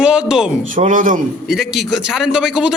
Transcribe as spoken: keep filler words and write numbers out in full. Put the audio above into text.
দম। ষোলো দম। এটা কি ছাড়েন তো ভাই কবুতর।